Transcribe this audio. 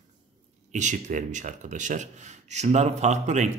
Eşit vermiş arkadaşlar. Şunların farklı renk.